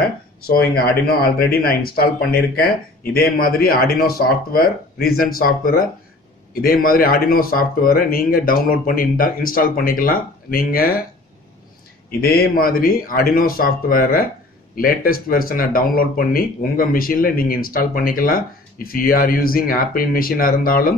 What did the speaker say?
So இங்கே Arduino already நான் install பண்ணியிருக்கேன். இதே மாதிரி Arduino software, recent சாஃப்ட்வேரை இதே மாதிரி ஆர்டினோ சாஃப்ட்வேரை நீங்கள் டவுன்லோட் பண்ணி இன்ஸ்டால் பண்ணிக்கலாம். நீங்கள் இதே மாதிரி ஆர்டினோ சாஃப்ட்வேரை லேட்டஸ்ட் வெர்ஷனை டவுன்லோட் பண்ணி உங்கள் மிஷினில் நீங்கள் இன்ஸ்டால் பண்ணிக்கலாம். If you are using Apple மிஷினாக இருந்தாலும்.